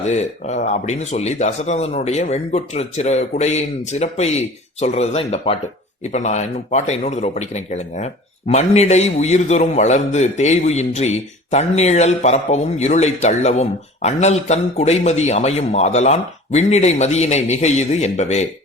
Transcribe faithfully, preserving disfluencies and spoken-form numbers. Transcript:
அப்படின்னு சொல்லி தசரதனுடைய வெண்கொற்ற சிற குடையின் சிறப்பை சொல்றதுதான் இந்த பாட்டு. இப்ப நான் இன்னும் பாட்டை இன்னொரு தடவை படிக்கிறேன், கேளுங்க. மண்ணிடை உயிர்தொறும் வளர்ந்து தேய்வு இன்றி தன்னிழல் பரப்பவும் இருளை தள்ளவும் அண்ணல் தன் குடைமதி அமையும் ஆதலான் விண்ணிடை மதியினை மிக இது என்பவே.